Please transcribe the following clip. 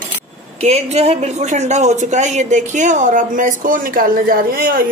Cake जो है बिल्कुल ठंडा हो चुका है, ये देखिए। और अब मैं इसको निकालने जा रही हूँ। और